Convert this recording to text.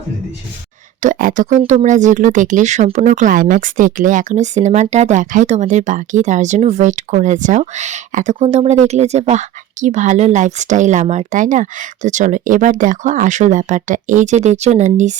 তো এতক্ষণ তোমরা যেগুলো দেখলে সম্পূর্ণ ক্লাইম্যাক্স দেখলে, এখনও সিনেমাটা দেখাই তোমাদের বাকি, তার জন্য ওয়েট করে যাও। এতক্ষণ তোমরা দেখলে যে বাহ কি ভালো লাইফস্টাইল আমার, তাই না? তো চলো এবার দেখো আসল ব্যাপারটা। এই যে দেখছো না, নিচে।